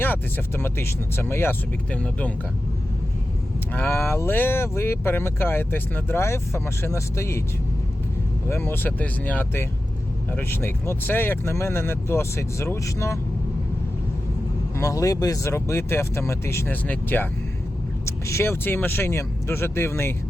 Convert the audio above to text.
Зупинятись автоматично, це моя суб'єктивна думка. Але ви перемикаєтесь на драйв, а машина стоїть. Ви мусите зняти ручник. Ну, це, як на мене, не досить зручно. Могли би зробити автоматичне зняття. Ще в цій машині дуже дивний.